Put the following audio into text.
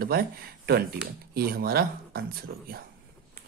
Bye 21, ये हमारा answer हो गया।